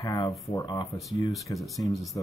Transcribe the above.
Have for office use, because it seems as though